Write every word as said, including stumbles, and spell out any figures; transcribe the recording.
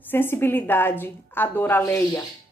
Sensibilidade à dor alheia.